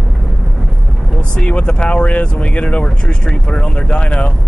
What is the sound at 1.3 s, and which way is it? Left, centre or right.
Speech, left.